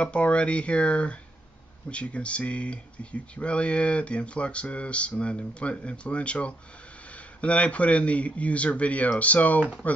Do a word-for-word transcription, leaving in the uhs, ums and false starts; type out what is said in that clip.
Up already here, which you can see the Hugh Q. Elliott, the Influxis, and then influ influential. And then I put in the user video, so, or